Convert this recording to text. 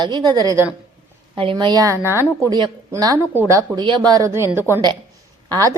ಗದರಿದನು. ಅಳಿಮಯ್ಯ, ನಾನು ಕೂಡ ಕುಡಿಯಬಾರದು ಎಂದುಕೊಂಡೆ. ಆದರೆ.